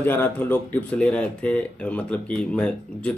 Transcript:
जा रहा था, लोग टिप्स ले रहे थे, मतलब कि मैं।